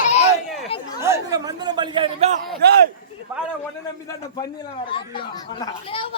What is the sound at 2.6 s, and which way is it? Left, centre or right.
Speech, right.